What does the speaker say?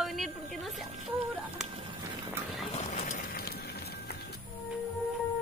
A venir porque no se apura.